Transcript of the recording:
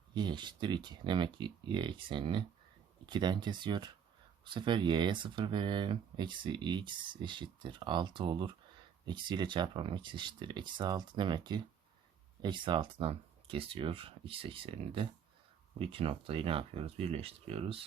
Y eşittir 2. Demek ki y eksenini 2'den kesiyor. Bu sefer y'ye 0 verelim. Eksi x eşittir 6 olur. Eksi ile çarpalım. X eşittir eksi 6. Demek ki eksi 6'dan kesiyor x eksenini de. Bu iki noktayı ne yapıyoruz? Birleştiriyoruz.